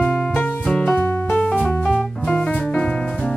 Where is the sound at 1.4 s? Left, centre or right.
Left.